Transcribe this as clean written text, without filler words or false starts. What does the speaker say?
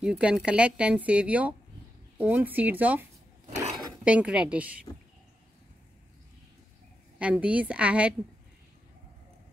You can collect and save your own seeds of pink radish. And these I had